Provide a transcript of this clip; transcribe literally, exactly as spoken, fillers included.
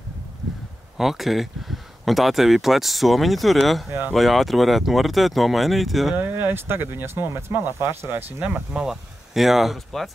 Ok. Un tā tev ir plecu somiņa tur, jā? Jā. Lai ātri varētu norotēt, nomainīt, jā? Jā, jā, jā, es tagad viņas nometu malā, pārsvarā es viņu nemetu malā. Jā. Tur uz pleca.